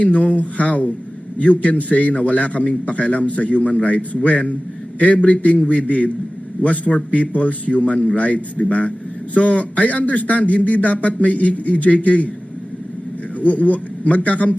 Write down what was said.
Know how you can say na wala kaming pakialam sa human rights when everything we did was for people's human rights, di ba? So, I understand, hindi dapat may EJK. Magkakampi.